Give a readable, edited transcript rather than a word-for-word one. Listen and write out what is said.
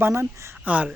বানান। আর।